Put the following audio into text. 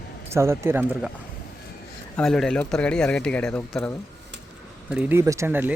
ಸವದತ್ತಿ, ರಾಮದುರ್ಗ. ಆಮೇಲೆ ನೋಡಿ, ಅಲ್ಲಿ ಹೋಗ್ತಾರೆ ಗಾಡಿ, ಯರಗಟ್ಟಿ ಗಾಡಿ ಅದು ಹೋಗ್ತಾರದು. ನೋಡಿ, ಇಡೀ ಬಸ್ ಸ್ಟ್ಯಾಂಡಲ್ಲಿ.